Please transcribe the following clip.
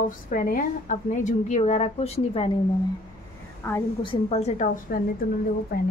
Tops पहने हैं अपने, झुमकी वगैरह कुछ नहीं पहने उन्होंने। आज उनको सिंपल से टॉप्स पहनने तो उन्होंने वो पहने।